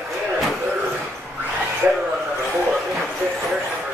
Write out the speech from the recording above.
Number 3rd. Kevin number 4, 56, Eric number.